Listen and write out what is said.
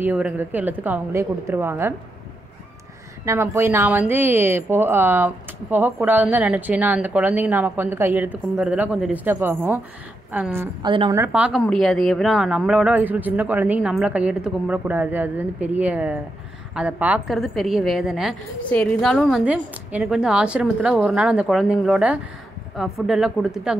முதியவர்களுக்கு எல்லாத்துக்கும் அவங்களே கொடுத்துருவாங்க. நம்ம போய் நான் வந்து போகக்கூடாதுன்னு தான் நினச்சேன். ஏன்னா அந்த குழந்தைங்க நமக்கு வந்து கையெடுத்து கும்பிட்றதுலாம் கொஞ்சம் டிஸ்டர்ப் ஆகும். அது நம்மளால் பார்க்க முடியாது. எப்படின்னா நம்மளோட வயசில் சின்ன குழந்தைங்க நம்மளை கையெடுத்து கும்பிடக்கூடாது. அது வந்து பெரிய, அதை பார்க்கறது பெரிய வேதனை. சரி, இருந்தாலும் வந்து எனக்கு வந்து ஆசிரமத்தில் ஒரு நாள் அந்த குழந்தைங்களோட ஃபுட்டெல்லாம் கொடுத்துட்டு.